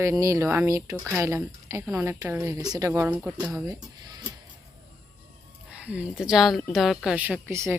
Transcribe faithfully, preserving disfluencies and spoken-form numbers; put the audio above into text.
নিল, আমি একটু খাইলাম, এখন অনেকটা রয়ে গেছে, এটা গরম করতে হবে। তো যা দরকার সব কিছু।